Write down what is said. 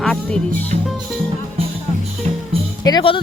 38। এটা কত?